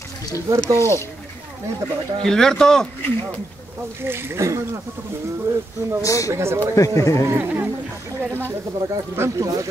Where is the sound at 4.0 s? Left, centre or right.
Right.